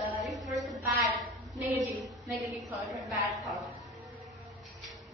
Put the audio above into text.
Refers to bad, negative thought or bad thought.